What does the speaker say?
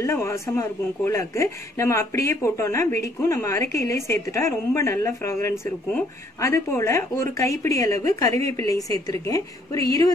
வாசமாக இருக்கும் கோலாக்கு. நம்ம அப்படியே போட்டோம்னா வெடிக்கும். நம்ம அரைக்கையிலே சேர்த்துட்டா ரொம்ப நல்ல ஃப்ராக்ரன்ஸ் இருக்கும். அது போல் ஒரு கைப்பிடி அளவு கருவேப்பிலை சேர்த்துருக்கேன். ஒரு 20